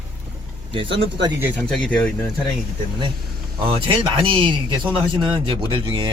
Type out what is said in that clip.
네, 썬루프까지 이제 장착이 되어 있는 차량이기 때문에 제일 많이 이렇게 선호하시는 이제 모델 중에.